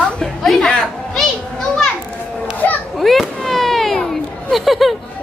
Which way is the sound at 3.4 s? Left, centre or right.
Centre.